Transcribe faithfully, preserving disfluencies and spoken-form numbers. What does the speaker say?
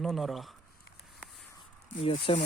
Нора. І оце ми.